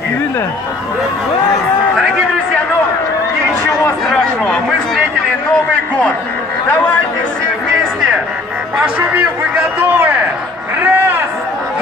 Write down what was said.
Дорогие друзья, ну ничего страшного, мы встретили Новый год. Давайте все вместе пошумим, вы готовы? Раз!